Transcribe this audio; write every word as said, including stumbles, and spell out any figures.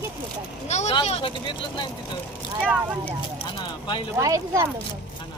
घेतलं का? सासूसाठी भेटलंच नाही तिथं. अरे, अरे, अरे, अरे. हा ना, पाहिलं. वाईट झालं मग. हा ना.